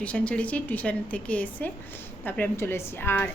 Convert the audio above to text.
Tuition ছেড়েছি, tuition থেকে এসে তারপরে আমি চলে এসেছি। আর